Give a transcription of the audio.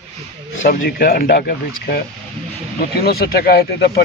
सब्जीके अंडाके बेच कऽ 200-300 टका हेतै तऽ।